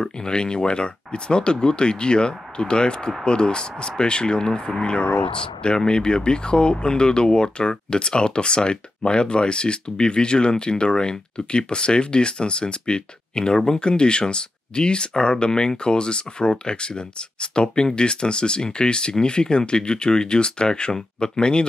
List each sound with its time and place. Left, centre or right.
0.0 s speech: left